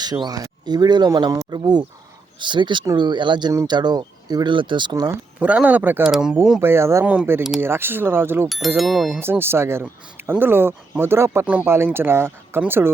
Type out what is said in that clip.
శివాయ. ఈ వీడియోలో మనం ప్రభు శ్రీకృష్ణుడు ఎలా జన్మించాడో ఈ వీడియోలో తెలుసుకుందాం. పురాణాల ప్రకారం భూమిపై అధర్మం పెరిగి రాక్షసుల రాజులు ప్రజలను హింసించసాగారు. అందులో మధురాపట్నం పాలించిన కంసుడు.